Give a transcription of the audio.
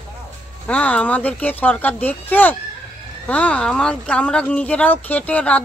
হ্যাঁ, আমাদেরকে সরকার দেখছে। হ্যাঁ, আমরা নিজেরাও খেটে রাত।